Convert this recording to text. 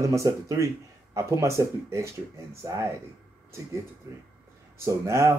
Myself to 3, I put myself through extra anxiety to get to 3. So now